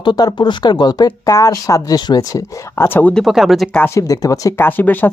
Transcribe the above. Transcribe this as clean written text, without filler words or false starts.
সততার পুরস্কার গল্পের কার সাদৃশ্য রয়েছে? আচ্ছা, উদ্দীপকে আমরা যে কাশিম দেখতে পাচ্ছি, কাশিমের সাথে